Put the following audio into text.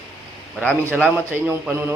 Maraming salamat sa inyong panunood.